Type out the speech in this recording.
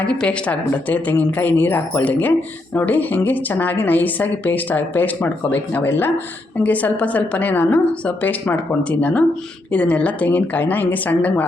Paste ಆಗಿಬಿಡುತ್ತೆ ತೆಂಗಿನಕಾಯಿ ನೀರು ಹಾಕ್ಕೊಳ್ದಂಗೆ. ನೋಡಿ, ಹಿಂಗೆ ಚೆನ್ನಾಗಿ ನೈಸಾಗಿ ಪೇಸ್ಟ್ ಮಾಡ್ಕೋಬೇಕು ನಾವೆಲ್ಲ. ಹಾಗೆ ಸ್ವಲ್ಪ ಸ್ವಲ್ಪನೇ ನಾನು ಪೇಸ್ಟ್ ಮಾಡ್ಕೊತೀನಿ ನಾನು ಇದನ್ನೆಲ್ಲ. ತೆಂಗಿನಕಾಯಿನ ಹಿಂಗೆ ಸಣ್ಣಗೆ.